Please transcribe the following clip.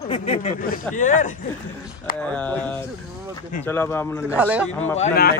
चलो अब हम अपना।